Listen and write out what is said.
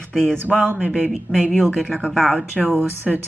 There as well. Maybe you'll get like a voucher or certain.